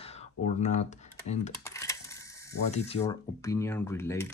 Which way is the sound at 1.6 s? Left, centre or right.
Centre.